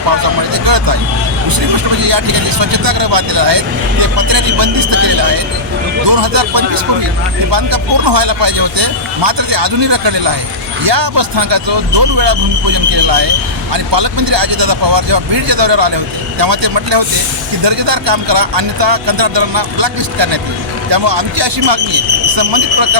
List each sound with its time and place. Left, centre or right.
0.2 s a sound: right
2.0 s speech: right
13.7 s speech: right